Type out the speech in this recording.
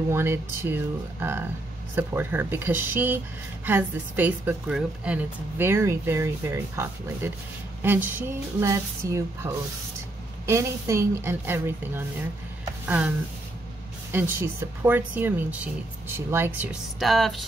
Wanted to support her because she has this Facebook group and it's very, very, very populated, and she lets you post anything and everything on there. And she supports you. I mean, she likes your stuff.